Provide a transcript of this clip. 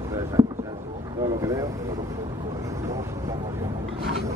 Todas esas cosas, todo lo que veo, lo compro.